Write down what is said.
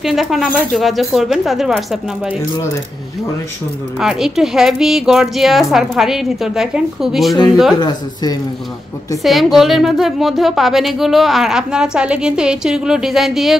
দেখুন নাম্বারে যোগাযোগ করবেন, তাদের হোয়াটসঅ্যাপ নাম্বারে। এগুলো দেখেন অনেক সুন্দর। আর একটু হেভি গর্জিয়াস আর ভারীর ভিতর দেখেন খুবই সুন্দর। আছে সেম এগুলো, প্রত্যেকটা সেম গোল্ডের মধ্যেও পাবেন এগুলো। আর আপনারা চাইলে কিন্তু এই চুড়িগুলো ডিজাইন দিয়ে